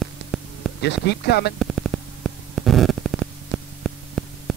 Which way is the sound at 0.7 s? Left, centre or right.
Left.